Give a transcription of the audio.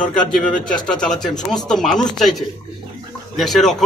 সরকার যেভাবে চেষ্টা চালাচ্ছেন, সমস্ত মানুষ চাইছে দেশের।